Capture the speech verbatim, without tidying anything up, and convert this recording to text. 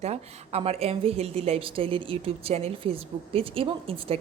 আমার Amway healthy লাইফস্টাইলের YouTube channel, Facebook page এবং Instagram.